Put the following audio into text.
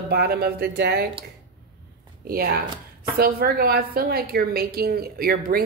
Bottom of the deck. Yeah. So Virgo, I feel like you're bringing